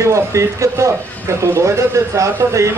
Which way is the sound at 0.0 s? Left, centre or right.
Right.